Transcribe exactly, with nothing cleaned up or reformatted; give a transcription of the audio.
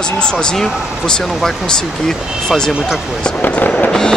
Sozinho, sozinho, você não vai conseguir fazer muita coisa. E